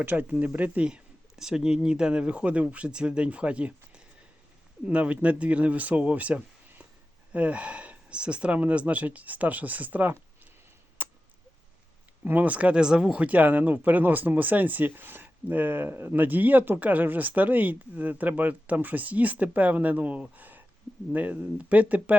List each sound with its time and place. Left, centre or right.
0.0 s speech: right
1.4 s speech: centre; by 10.2 s right
11.0 s a sound: right
12.2 s speech: right
12.8 s speech: centre
13.2 s speech: right
20.3 s a sound: right
21.1 s speech: right